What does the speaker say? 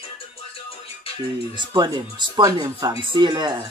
Jeez, spun him, fam. See you later.